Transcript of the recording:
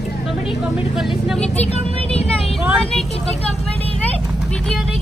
Comedy comedy କଲେ ସିନା। କିଛି କମେଡି ନାହିଁ, ମାନେ କିଛି କମେଡି ନାହିଁ। ଭିଡିଓ।